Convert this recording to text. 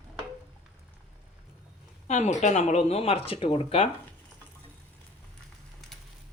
ആ മുട്ട നമ്മളൊന്ന് മറിച്ചിട്ട് കൊടുക്കാം.